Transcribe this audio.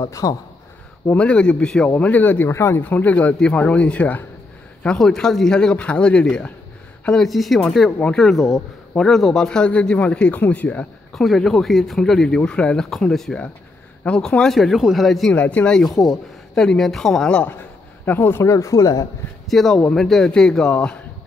烫。我们这个就不需要，我们这个顶上你从这个地方扔进去，然后它底下这个盘子这里，它那个机器往这儿走，往这儿走吧，它这地方就可以控血，控血之后可以从这里流出来那控的血，然后控完血之后它再进来，进来以后在里面烫完了，然后从这儿出来，接到我们的这个。